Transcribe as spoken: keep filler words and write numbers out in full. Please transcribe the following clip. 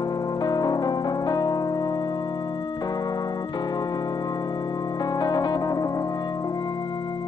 (no speech)